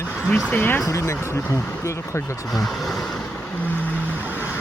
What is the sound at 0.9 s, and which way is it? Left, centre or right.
Speech, left.